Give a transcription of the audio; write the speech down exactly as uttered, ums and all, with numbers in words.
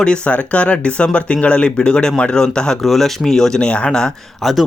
ನೋಡಿ, ಸರ್ಕಾರ ಡಿಸೆಂಬರ್ ತಿಂಗಳಲ್ಲಿ ಬಿಡುಗಡೆ ಮಾಡಿರುವಂತಹ ಗೃಹಲಕ್ಷ್ಮಿ ಯೋಜನೆಯ ಹಣ ಅದು.